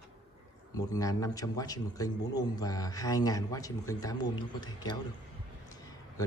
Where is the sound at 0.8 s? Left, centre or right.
Centre.